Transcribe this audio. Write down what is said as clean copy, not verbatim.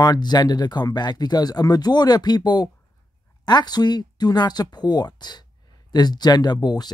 Want gender to come back because a majority of people actually do not support this gender bullshit.